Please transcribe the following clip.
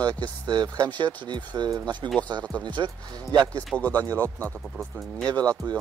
Jak jest w Hemsie, czyli na śmigłowcach ratowniczych. Jak jest pogoda nielotna, to po prostu nie wylatują.